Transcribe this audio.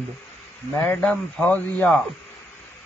Madam Fauzia.